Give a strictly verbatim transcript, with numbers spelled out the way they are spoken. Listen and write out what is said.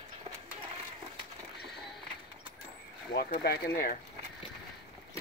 Walk her back in there.